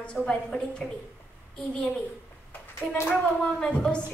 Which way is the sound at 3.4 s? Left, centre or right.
Centre.